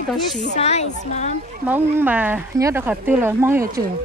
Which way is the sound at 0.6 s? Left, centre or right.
Left.